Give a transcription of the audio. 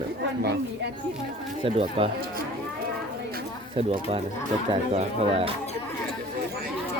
บ่ สะดวกกว่า สะดวกกว่านะ จับจ่ายกว่า เพราะว่า